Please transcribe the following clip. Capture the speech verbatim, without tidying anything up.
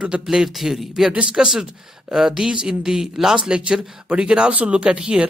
To the plate theory. We have discussed uh, these in the last lecture, but you can also look at here.